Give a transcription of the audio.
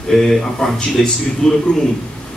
A partir da Escritura para o mundo.